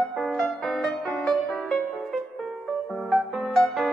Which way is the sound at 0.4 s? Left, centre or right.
Centre.